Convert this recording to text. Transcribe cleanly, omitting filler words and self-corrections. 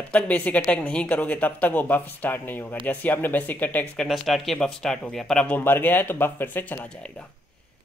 तक basic attack नहीं करोगे तब तक वो बफ स्टार्ट नहीं होगा। जैसे ही आपने बेसिक अटैक्स करना स्टार्ट किया बफ स्टार्ट हो गया, पर अब वो मर गया है तो बफ फिर से चला जाएगा।